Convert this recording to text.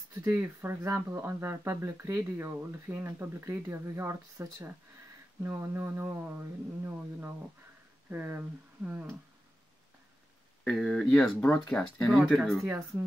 Today, for example, on the public radio, Lithuanian public radio, we heard such a no, you know. Yes, broadcast and interview. Yes.